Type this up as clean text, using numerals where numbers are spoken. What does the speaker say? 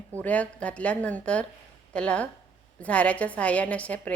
पुऱ्या घातल्यानंतर त्याला झाऱ्याच्या साहाय्याने अशा.